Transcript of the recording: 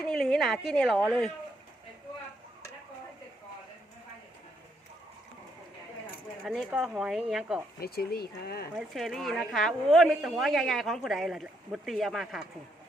นี่หลีหนากินนี่หลอเลย อันนี้ก็หอยเอียงเกาะ หอยเชอรี่ค่ะ หอยเชอรี่นะคะโอ้ยมีแต่หัวใหญ่ๆของผู้ใดล่ะบุตรีเอามาค่ะสิ